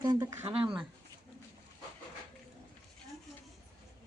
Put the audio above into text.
কিন্তু খারাপ না।